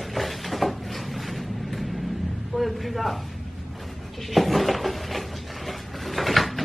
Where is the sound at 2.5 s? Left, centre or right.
Centre.